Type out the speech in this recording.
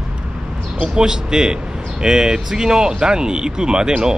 起こして、次の段に行くまでの